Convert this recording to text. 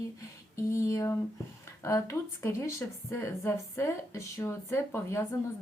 І тут, скоріше за все, що це пов'язано з